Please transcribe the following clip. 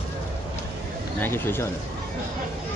哪一个学校的？